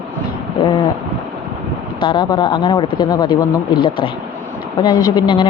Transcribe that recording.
തറ പറ അങ്ങനെ പഠിപ്പിക്കുന്ന പതിവൊന്നും ഇല്ലത്രേ. അപ്പോൾ ഞാൻ ചോദിച്ചു, പിന്നെ എങ്ങനെ?